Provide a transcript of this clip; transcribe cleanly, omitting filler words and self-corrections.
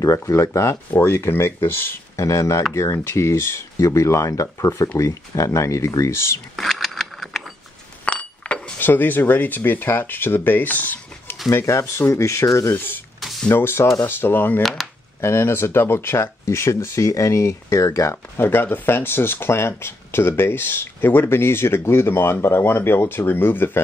Directly like that, or you can make this, and then that guarantees you'll be lined up perfectly at 90 degrees. So these are ready to be attached to the base. Make absolutely sure there's no sawdust along there. And then as a double check, you shouldn't see any air gap. I've got the fences clamped to the base. It would have been easier to glue them on, but I want to be able to remove the fence.